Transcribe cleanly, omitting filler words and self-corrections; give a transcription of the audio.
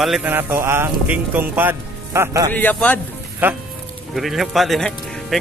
Palit na nato ang King Kong Pad. Gorilla Pad. Ha? Gorilla Pad eh.